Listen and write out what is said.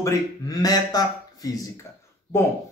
Metafísica. Bom,